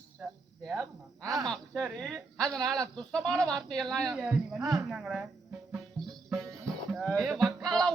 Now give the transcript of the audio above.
தேவனா? ஆமா. சரி. அதனால துஷ்டமான வார்த்தையெல்லாம் நீ வந்தாங்களே. ஏ வக்காலா.